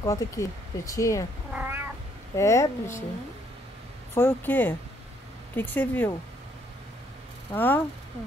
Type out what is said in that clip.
Conta aqui, Pretinha. É, Pretinha? Foi o quê? O que que você viu? Hã?